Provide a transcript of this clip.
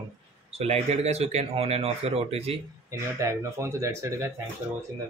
So like that guys, you can on and off your OTG in your Tecno phone. So that's it guys, thanks for watching the